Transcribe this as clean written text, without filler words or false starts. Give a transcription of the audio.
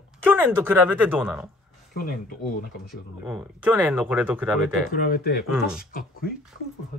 去年と比べてどうなの？去年と、おお、なんか虫が飛んでる。うん。去年のこれと比べて。これと比べて、これ確かクイックボール。